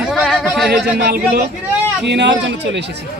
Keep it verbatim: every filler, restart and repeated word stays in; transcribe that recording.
এই যে মালগুলো কেনার জন্য চলে এসেছি।